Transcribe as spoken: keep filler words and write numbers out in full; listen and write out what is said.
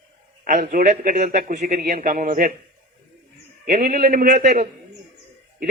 ಆದ್ರೆ ಜೋಡೆತ್ತು ಕಟ್ಟಿದಂತ ಕೃಷಿಕನಿಗೆ ಏನ್ ಕಾನೂನು ಅದ ಹೇಳಿ? ಏನು ಇಲ್ಲ ನಿಮ್ಗೆ ಹೇಳ್ತಾ ಇರೋದು.